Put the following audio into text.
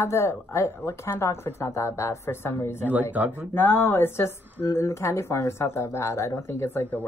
Canned dog food's not that bad for some reason. You like dog food? No, it's just in the candy form, it's not that bad. I don't think it's like the worst.